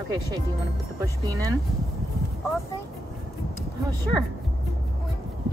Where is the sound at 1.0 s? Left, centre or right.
Centre.